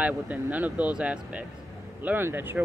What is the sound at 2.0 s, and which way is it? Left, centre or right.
Speech, right.